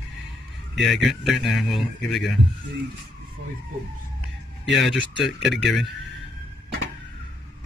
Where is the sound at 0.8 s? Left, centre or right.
Centre.